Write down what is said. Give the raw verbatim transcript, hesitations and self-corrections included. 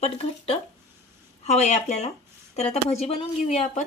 घट्ट हवं आहे आपल्याला. तर आता भजी बनवून घेऊया आपण.